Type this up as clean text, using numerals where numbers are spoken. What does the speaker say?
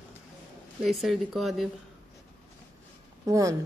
Laser di ko adim. 1.